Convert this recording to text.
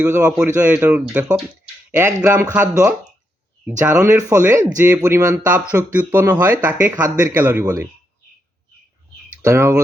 বা পরিচয়, এটা দেখো, 1 গ্রাম খাদ্য জারণের ফলে যে পরিমাণ তাপ শক্তি উৎপন্ন হয় তাকে খাদ্যের ক্যালোরি বলে। তো আমি আবার।